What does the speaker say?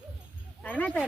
ไปแม่เจอ